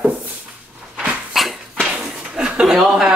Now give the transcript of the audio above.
We all have.